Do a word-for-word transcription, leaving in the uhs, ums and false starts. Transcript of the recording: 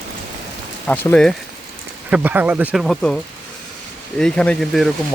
আসলে বাংলাদেশের মতো এইখানে কিন্তু এরকম।